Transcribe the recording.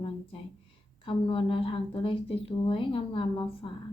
ลังใจ คำนวณแนวทางตัวเลขสวยๆงามๆมาฝาก